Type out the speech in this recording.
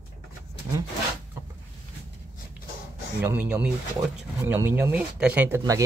Nyomi nyomi volt. Nyomi nyomi. Te szerinted meg?